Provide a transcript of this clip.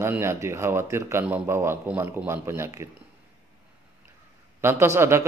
Dengannya dikhawatirkan membawa kuman-kuman penyakit. Lantas adakah